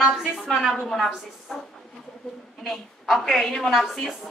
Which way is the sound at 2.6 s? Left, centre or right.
Centre.